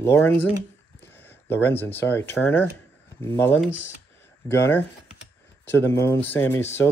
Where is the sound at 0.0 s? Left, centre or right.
Centre.